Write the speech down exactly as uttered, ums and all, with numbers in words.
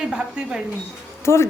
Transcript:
ভাবতেই পারিনি। তোর।